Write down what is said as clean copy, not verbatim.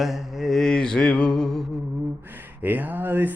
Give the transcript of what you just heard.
Живу, я.